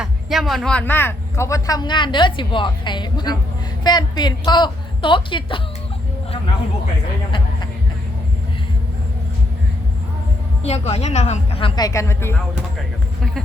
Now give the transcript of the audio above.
ย่ำหอนๆมาก เขาบ่ทำงานเด้อสิบอกให้ แฟนปีนเป้าโต๊ะคิดโต๊ะ ย่ำหนาวมันบกไก่ก็เลยย่ำหนาว เฮียก่อนย่ำนางหามไก่กันมาตี หนาวจะมาไก่กัน